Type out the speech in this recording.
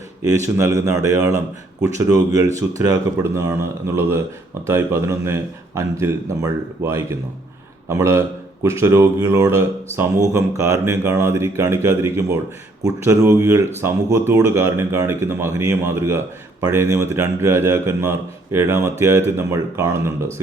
യേശു നൽകുന്ന അടയാളം കുഷ്ഠരോഗികൾ ശുദ്ധരാക്കപ്പെടുന്നതാണ് എന്നുള്ളത് മത്തായി 11:5 നമ്മൾ വായിക്കുന്നു. നമ്മൾ കുഷ്ഠരോഗികളോട് സമൂഹം കാരുണ്യം കാണിക്കാതിരിക്കുമ്പോൾ കുഷ്ഠരോഗികൾ സമൂഹത്തോട് കാരുണ്യം കാണിക്കുന്ന മഹനീയ മാതൃക പഴയ നിയമത്തിൽ 2 രാജാക്കന്മാർ 7-ാം അധ്യായത്തിൽ നമ്മൾ കാണുന്നുണ്ട്.